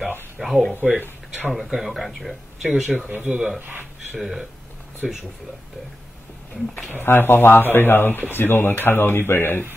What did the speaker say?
然后我会唱的更有感觉，这个是合作的是最舒服的，对。嗨，花花，非常激动能看到你本人。